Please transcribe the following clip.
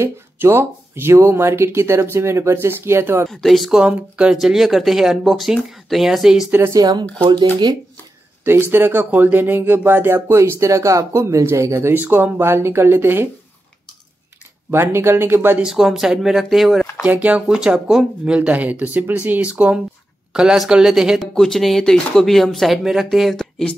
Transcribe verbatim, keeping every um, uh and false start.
जो जियो मार्केट की तरफ से मैंने परचेस किया था। तो इसको हम कर, चलिए करते हैं अनबॉक्सिंग। तो यहाँ से इस तरह से हम खोल देंगे। तो इस तरह का खोल देने के बाद आपको इस तरह का आपको मिल जाएगा। तो इसको हम बाहर निकाल लेते हैं। बाहर निकलने के बाद इसको हम साइड में रखते हैं और क्या क्या कुछ आपको मिलता है। तो सिंपल सी इसको हम खलास कर लेते हैं। कुछ नहीं है तो इसको भी हम साइड में रखते हैं। तो इस।